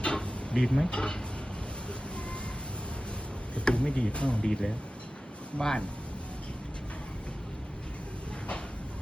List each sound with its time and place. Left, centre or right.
0.0 s a sound: left
0.9 s speech: left
3.6 s speech: left
4.4 s speech: centre